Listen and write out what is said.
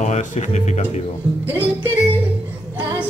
Es significativo.